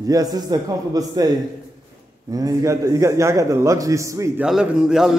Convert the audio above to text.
Yes, this is a comfortable stay. Yeah, y'all got the luxury suite. Y'all